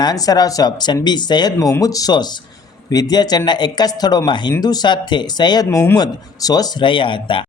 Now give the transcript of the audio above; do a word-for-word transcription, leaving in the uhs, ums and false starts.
Answer આવશે option B, Syed Mohammad sauce. વિંધ્યાચલના એકાદ સ્થળોમાં હિન્દુ સાથે સૈયદ મુહમ્મદ સોસ રહ્યા હતા.